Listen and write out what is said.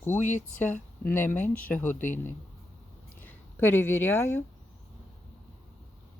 Кується не менше години. Перевіряю.